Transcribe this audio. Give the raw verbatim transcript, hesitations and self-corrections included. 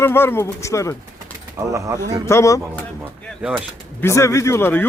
Var mı bu kuşların? Allah hak vermiş. Tamam. Kurban olduğuma. Yavaş. Bize videoları.